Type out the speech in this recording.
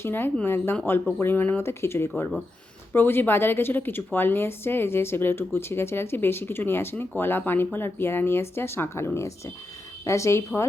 নয়, একদম অল্প পরিমাণের মতো খিচুড়ি করব। প্রভুজি বাজারে গেছিলো, কিছু ফল নিয়ে এসছে, এই যে সেগুলো একটু গুছিয়ে গেছে রাখছি। বেশি কিছু নিয়ে আসেনি, কলা, পানি ফল আর পেয়ারা নিয়ে এসছে, আর শাঁখালু নিয়ে এসছে। ব্যাস এই ফল।